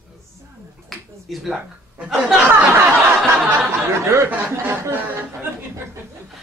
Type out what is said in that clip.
It's black. You're good.